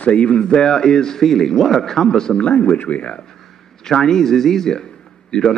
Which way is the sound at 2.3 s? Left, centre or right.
Left.